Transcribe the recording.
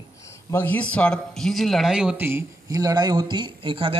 मग ही जी लढाई होती, ही लढाई होती एखाद्या.